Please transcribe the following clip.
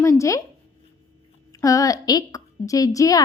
म्हणजे एक जे जे.